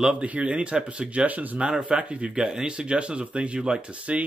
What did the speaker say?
Love to hear any type of suggestions. As a matter of fact, if you've got any suggestions of things you'd like to see,